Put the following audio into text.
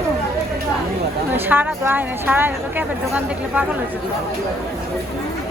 সারা তো আয় না, সারা তো ক্যাবের দোকান দেখলে পাগল হয়েছে।